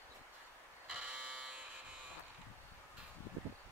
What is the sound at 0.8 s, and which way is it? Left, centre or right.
Buzzer, centre.